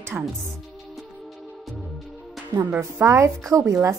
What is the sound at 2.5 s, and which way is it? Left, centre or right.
A woman's voice, right.